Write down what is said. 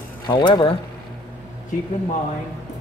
However, keep in mind